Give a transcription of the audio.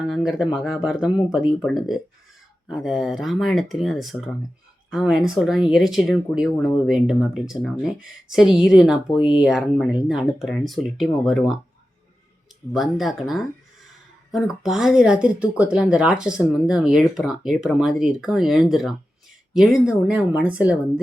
ங்கிறத மகாபாரதமும் பதிவு பண்ணுது, அதை ராமாயணத்துலேயும் அதை சொல்கிறாங்க. அவன் என்ன சொல்கிறான், இறைச்சியுடன் கூடிய உணவு வேண்டும் அப்படின்னு சொன்ன உடனே, சரி இரு நான் போய் அரண்மனையிலேருந்து அனுப்புகிறேன்னு சொல்லிட்டு இவன் வருவான். வந்தாக்கனா அவனுக்கு பாதி ராத்திரி தூக்கத்தில் அந்த ராட்சசன் வந்து அவன் எழுப்புறான். எழுப்புற மாதிரி இருக்கு. அவன் எழுந்துடுறான். எழுந்த உடனே அவன் மனசில் வந்து.